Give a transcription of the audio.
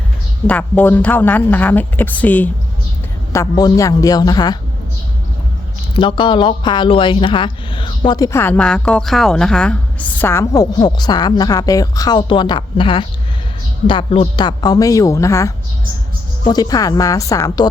ดับบนเท่านั้นนะคะ FC ดับบนอย่างเดียวนะคะ แล้วก็ล็อกพารวยนะคะงวดที่ผ่านมาก็เข้านะคะ3663นะคะ ไปเข้าตัวดับนะคะ ดับหลุดดับเอาไม่อยู่นะคะงวดที่ผ่านมา 3 ตัว